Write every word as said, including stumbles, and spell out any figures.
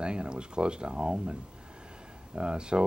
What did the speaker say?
And it was close to home, and uh, so.